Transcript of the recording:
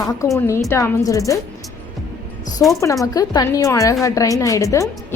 பார்க்கவும் நீட்டாக அமைஞ்சிருது. சோப்பு நமக்கு தண்ணியும் அழகாக ட்ரைன் ஆகிடுது.